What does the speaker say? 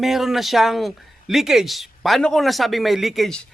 Meron na siyang leakage. Paano ko nasabing may leakage?